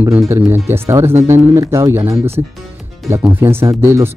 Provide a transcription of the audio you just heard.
Un terminal que hasta ahora está en el mercado y ganándose la confianza de los